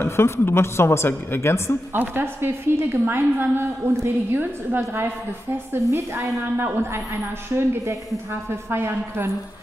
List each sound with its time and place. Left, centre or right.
0.0 s a woman's voice: left
2.0 s a woman's voice: right
4.4 s a woman's voice: right
5.7 s a woman's voice: right
6.4 s a woman's voice: right
7.5 s a woman's voice: right